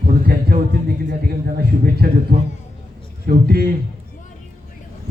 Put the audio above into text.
म्हणून त्यांच्या वतीने देखील या ठिकाणी त्यांना शुभेच्छा देतो. शेवटी.